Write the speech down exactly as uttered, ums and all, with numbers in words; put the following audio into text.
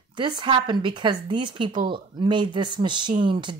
This happened because these people made this machine to